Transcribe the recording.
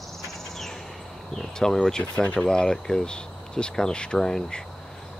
You know, tell me what you think about it, because it's just kind of strange.